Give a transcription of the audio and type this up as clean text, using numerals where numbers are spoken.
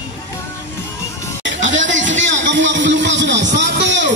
Adik-adik sedia, kamu akan berlumba sudah. Satu.